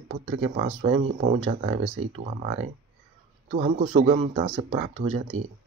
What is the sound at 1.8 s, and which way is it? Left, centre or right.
Speech, right.